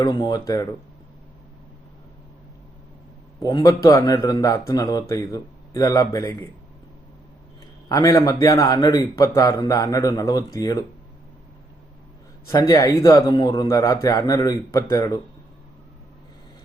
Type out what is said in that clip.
7:32, 9:12ರಿಂದ 10:45, ಇದೆಲ್ಲ ಬೆಳಗ್ಗೆ. ಆಮೇಲೆ ಮಧ್ಯಾಹ್ನ 12:26ರಿಂದ 12:47, ಸಂಜೆ 5:13ರಿಂದ ರಾತ್ರಿ 12:22.